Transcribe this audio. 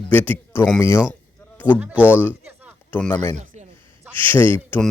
ব্যতিক্রমীয় football tournament. সেই।